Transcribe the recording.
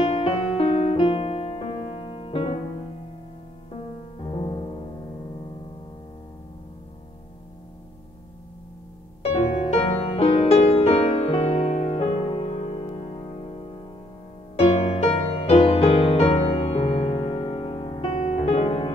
(no speech)